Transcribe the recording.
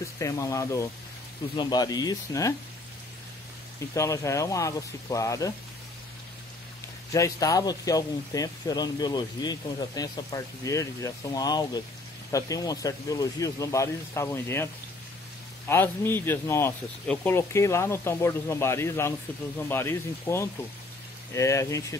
Sistema lá dos lambaris, né? Então ela já é uma água ciclada. Já estava aqui há algum tempo gerando biologia, então já tem essa parte verde, que já são algas, já tem uma certa biologia, os lambaris estavam aí dentro. As mídias nossas, eu coloquei lá no tambor dos lambaris, lá no filtro dos lambaris, enquanto a gente